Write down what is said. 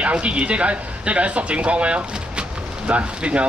红记记，这个缩真空的哦。来，你听。